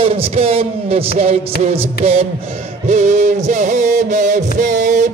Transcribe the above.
He's gone, the snakes is gone. He's a homophobe.